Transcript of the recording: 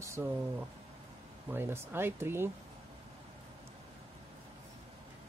So minus I3.